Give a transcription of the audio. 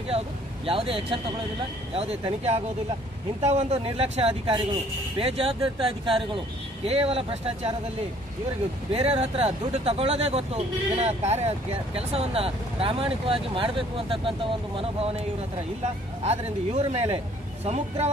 ಅವರು ಯಾವುದೇ ಆಕ್ಷನ್ ತಗೊಳ್ಳೋದಿಲ್ಲ, ಯಾವುದೇ ತನಿಖೆ ಆಗೋದಿಲ್ಲ. ಇಂಥ ಒಂದು ನಿರ್ಲಕ್ಷ್ಯ ಅಧಿಕಾರಿಗಳು, ಬೇಜವಾಬ್ದಾರಿತ ಅಧಿಕಾರಿಗಳು, ಕೇವಲ ಭ್ರಷ್ಟಾಚಾರದಲ್ಲಿ ಇವರಿಗೆ ಬೇರೆಯವ್ರ ಹತ್ರ ದುಡ್ಡು ತಗೊಳ್ಳೋದೇ ಗೊತ್ತು, ಇನ್ನ ಕೆಲಸವನ್ನು ಪ್ರಾಮಾಣಿಕವಾಗಿ ಮಾಡಬೇಕು ಅಂತಕ್ಕಂಥ ಒಂದು ಮನೋಭಾವನೆ ಇವ್ರ ಹತ್ರ ಇಲ್ಲ. ಆದ್ರಿಂದ ಇವರ ಮೇಲೆ ಸಮಗ್ರ.